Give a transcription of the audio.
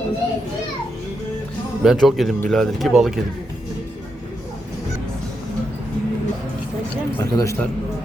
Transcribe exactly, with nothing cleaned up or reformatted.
Ben çok yedim birader ki balık yedim. Arkadaşlar.